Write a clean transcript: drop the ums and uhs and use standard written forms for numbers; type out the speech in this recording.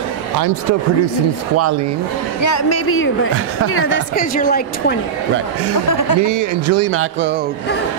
I'm still producing squalene. Yeah, maybe you, but you know, that's because you're like 20. Right. Me and Julie Macklowe.